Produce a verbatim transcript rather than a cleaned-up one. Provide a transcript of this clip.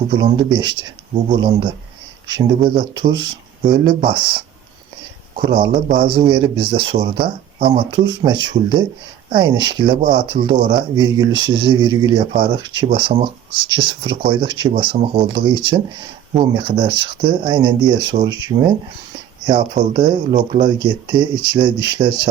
Bu bulundu beşti. Bu bulundu. Şimdi burada tuz bölü baz kuralı bazı veri bizde soruda ama tuz meçhuldü. Aynı şekilde bu atıldı ora, virgülsüzü virgül yaparıq. İki basamak, iki sıfır koyduk, iki basamak olduğu için bu miqdar çıxdı. Aynen diğer soru kimi yapıldı. Loglar gitti, içler dişler.